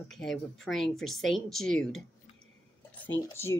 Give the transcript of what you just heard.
Okay, we're praying for St. Jude. St. Jude.